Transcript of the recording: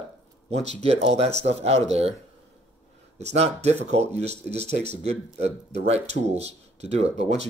Once you get all that stuff out of there, it's not difficult. It just takes the right tools to do it. But once you